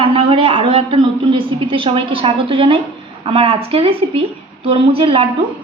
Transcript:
রান্নাঘরে আরও একটা নতুন রেসিপিতে সবাইকে স্বাগত জানাই। আমার আজকের রেসিপি তরমুজের লাড্ডু।